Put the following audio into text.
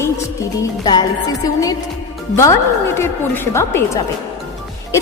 HDD, dialysis unit, burn ইউনিটের পরিষেবা পেয়ে যাবে।